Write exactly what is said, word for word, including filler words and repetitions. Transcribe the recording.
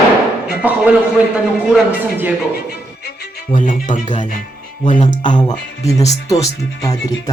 Napakawalang kwenta ng kura ng San Diego. Walang paggalang, walang awa, binastos ni Padre.